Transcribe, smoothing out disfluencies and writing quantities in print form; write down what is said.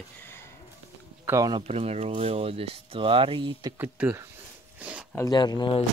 Kao na primjer ove ovde stvari i tkt. Ali dobro, ne veze.